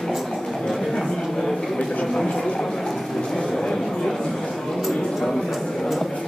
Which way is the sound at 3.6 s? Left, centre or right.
Centre.